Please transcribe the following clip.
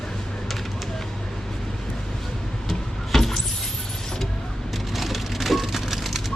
(no speech)